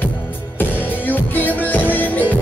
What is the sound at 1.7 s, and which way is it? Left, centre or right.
Music, left.